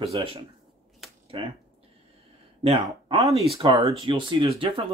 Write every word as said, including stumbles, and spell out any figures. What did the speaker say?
Possession. Okay. Now, on these cards, you'll see there's different